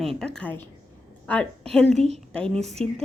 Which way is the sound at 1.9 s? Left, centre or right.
Right.